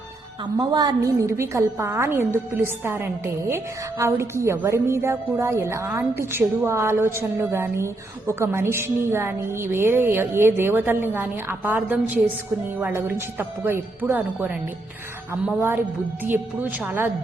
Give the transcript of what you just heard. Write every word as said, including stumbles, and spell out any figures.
అమ్మవారిని నిర్వికల్ప అని ఎందుకు పిలుస్తారంటే, ఆవిడికి ఎవరి మీద కూడా ఎలాంటి చెడు ఆలోచనలు కానీ, ఒక మనిషిని కానీ, వేరే ఏ దేవతల్ని కానీ అపార్థం చేసుకుని వాళ్ళ గురించి తప్పుగా ఎప్పుడూ అనుకోరండి. అమ్మవారి బుద్ధి ఎప్పుడూ చాలా.